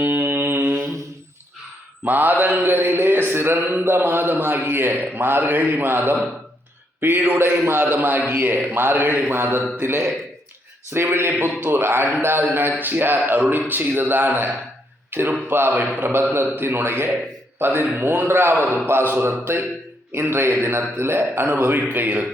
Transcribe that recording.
மாதங்களிலே சிறந்த மாதமாகிய மார்கழி மாதம், பீடுடை மாதமாகிய மார்கழி மாதத்திலே ஸ்ரீவில்லிபுத்தூர் ஆண்டாள் நாச்சியார் அருளி செய்ததான திருப்பாவை பிரபந்தத்தினுடைய 13வது பாசுரத்தை இன்றைய தினத்தில் அனுபவிக்க.